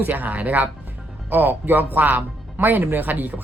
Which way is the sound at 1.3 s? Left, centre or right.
Right.